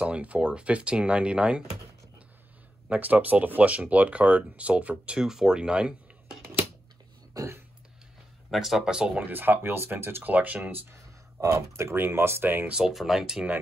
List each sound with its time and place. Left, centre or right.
0.0 s speech: right
2.9 s speech: right
5.2 s speech: centre
7.3 s a sound: right
8.5 s speech: centre
9.2 s speech: right
10.3 s speech: right
11.5 s speech: right
11.9 s speech: right
12.7 s speech: centre